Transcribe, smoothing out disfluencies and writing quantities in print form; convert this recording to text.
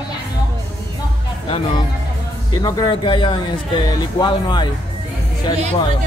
Ya no. Y no creo que hayan licuado, no hay. Si hay licuado.